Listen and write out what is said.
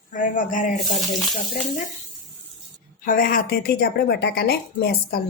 હવે વઘાર એડ કરી દઈશું આપણે અંદર. હવે હાથેથી જ આપણે બટાકાને મેશ કરી.